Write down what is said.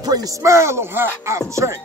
Pray you smile on high off track.